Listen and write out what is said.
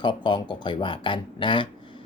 ครอบครองก็ค่อยว่ากันนะ